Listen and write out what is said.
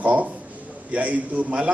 Iaitu malam.